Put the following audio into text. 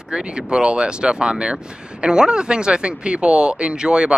Grid. You could put all that stuff on there. And one of the things I think people enjoy about